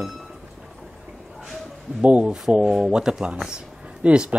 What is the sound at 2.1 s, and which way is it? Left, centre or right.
Speech, right.